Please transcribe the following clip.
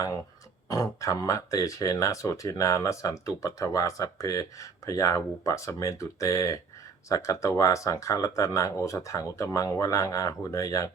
Dhammatejena sotthinā nassantupaddavā sabbe bhayā vūpasamentu te. Sakkatvā saṅgharatanaṃ osathaṃ uttamaṃ varaṃ āhuneyyaṃ